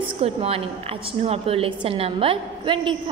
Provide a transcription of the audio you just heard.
Good morning. આજનું આપણું lesson number 25.